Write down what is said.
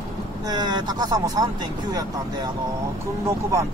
で、高さも 3.9 やったんで、訓6番。